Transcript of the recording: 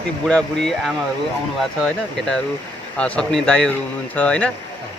बुढाबुढी आमाहरू आउनु भएको छ होइन, केटाहरू सक्ने दाईहरू हुनुहुन्छ होइन।